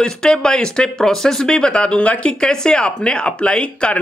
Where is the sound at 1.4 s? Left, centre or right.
Left.